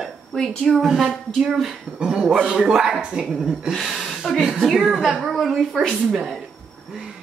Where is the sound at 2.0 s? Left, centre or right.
Centre.